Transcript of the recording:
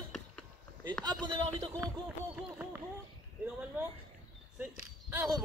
Et hop, on démarre vite, on court, on court, on court, on court, on court, on court. Et normalement, c'est un rebond.